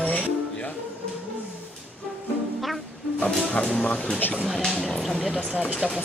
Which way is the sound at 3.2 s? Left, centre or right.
Left.